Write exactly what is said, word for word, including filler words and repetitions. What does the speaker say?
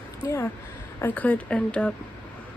Yeah, I could end up.